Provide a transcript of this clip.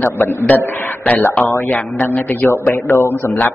បណ្ឌិតដែលល្អយ៉ាងហ្នឹងទៅយកបេះដូងសម្លាប់។